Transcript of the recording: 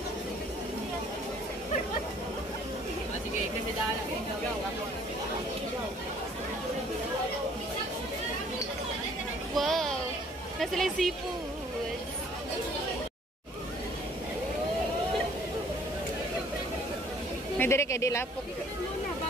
Sige, kasi dahil. Wow! Nasa yung seafood. May dire kay di lapok.